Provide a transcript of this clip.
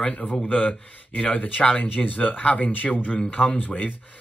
Of all the, you know, the challenges that having children comes with.